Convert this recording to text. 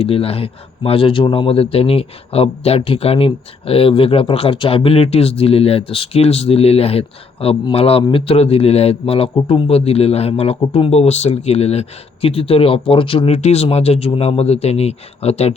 दिलेलं आहे. माझ्या जीवनामध्ये त्यांनी त्या ठिकाणी वेगळ्या प्रकारच्या ॲबिलिटीज दिलेल्या आहेत, स्किल्स दिलेले आहेत, मला मित्र दिलेले आहेत, मला कुटुंब दिलेलं आहे, मला कुटुंब वत्सल केलेलं आहे. कितीतरी ऑपॉर्च्युनिटीज माझ्या जीवनामध्ये त्यांनी त्या.